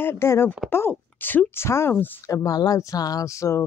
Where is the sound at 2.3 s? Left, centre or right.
Left.